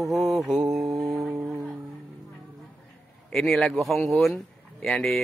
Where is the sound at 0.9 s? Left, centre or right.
Right.